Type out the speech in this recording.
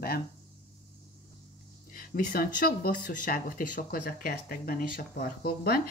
Viszont sok bosszúságot is okoz a kertekben és a parkokban.